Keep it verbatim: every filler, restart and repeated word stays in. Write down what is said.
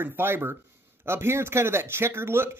Fiber. Up here, it's kind of that checkered look.